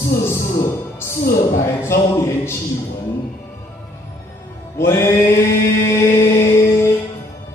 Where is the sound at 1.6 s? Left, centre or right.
Left.